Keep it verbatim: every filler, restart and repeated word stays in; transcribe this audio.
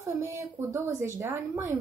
O femeie cu douăzeci de ani mai